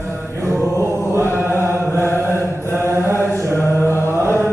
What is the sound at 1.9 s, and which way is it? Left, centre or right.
Mantra, left.